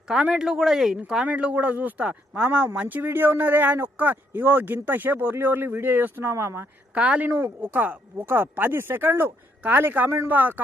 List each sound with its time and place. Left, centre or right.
0.1 s speech: centre; by 6.7 s right
6.9 s speech: centre